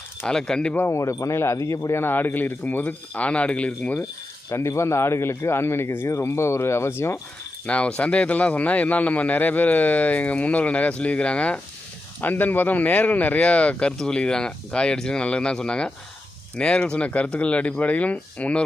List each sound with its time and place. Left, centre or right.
0.3 s speech: centre
0.9 s speech: left
2.0 s speech: left
4.4 s speech: left
6.1 s speech: left
7.7 s speech: left
12.2 s speech: left